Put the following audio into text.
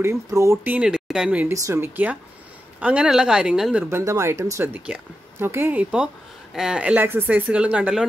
Protein എടുക്കാൻ വേണ്ടി ശ്രമിക്കുക. അങ്ങനെയുള്ള കാര്യങ്ങൾ നിർബന്ധമായിട്ടും ശ്രദ്ധിക്കുക. ഓക്കെ, ഇപ്പോൾ എല്ലാ എക്സസൈസുകളും കണ്ടല്ലോ.